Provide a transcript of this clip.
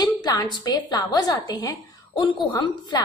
जिन plants पे flowers आते हैं उनको हम